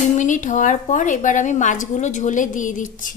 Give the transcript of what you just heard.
2 minute হওয়ার পর এবার আমি মাছগুলো ঝোলে দিয়ে দিচ্ছি।